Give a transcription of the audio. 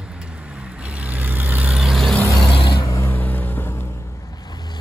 (no speech)